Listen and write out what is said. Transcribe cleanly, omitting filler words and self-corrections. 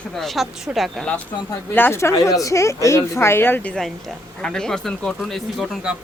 700 টাকা। Last one থাকবে। Last one হচ্ছে এই ভাইরাল ডিজাইনটা। 100% cotton, AC cotton.